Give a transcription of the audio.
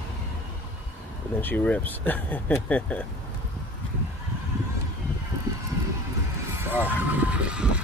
But then she rips. Fuck.